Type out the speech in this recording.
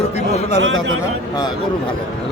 3 বছর না হলে দাঁতে না। হ্যাঁ, গরু ভালো।